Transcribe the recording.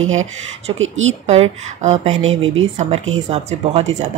है, जो कि ईद पर पहने हुए भी समर के हिसाब से बहुत ही ज़्यादा।